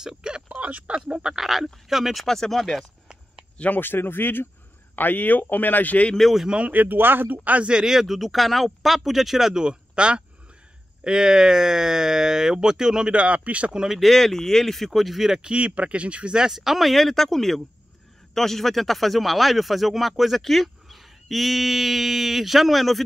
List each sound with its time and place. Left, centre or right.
0.0 s speech: centre
0.5 s speech: right
1.4 s speech: centre
2.2 s speech: centre
3.5 s speech: left
3.8 s speech: left
6.7 s speech: right
7.4 s speech: right
7.7 s speech: centre; by 13.7 s right
13.9 s speech: centre
15.5 s speech: right
16.5 s speech: centre